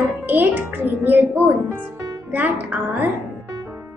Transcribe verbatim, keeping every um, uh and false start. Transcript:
Eight cranial bones that are.